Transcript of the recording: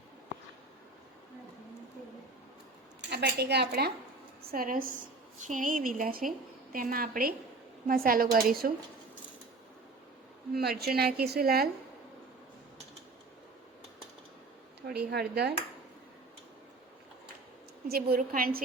આ બટેકા આપણા સરસ છીણી દીધા છે. તેમાં આપણે મસાલો કરીશું. મરચું નાખીશું લાલ, થોડી હળદર, જે બુરુખાંડ છે.